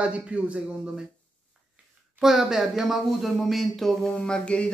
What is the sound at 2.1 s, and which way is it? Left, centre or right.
Speech, centre.